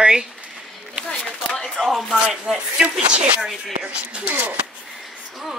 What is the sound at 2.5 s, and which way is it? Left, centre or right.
Speech, right.